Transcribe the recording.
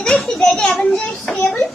ఇదైతే Avengers table.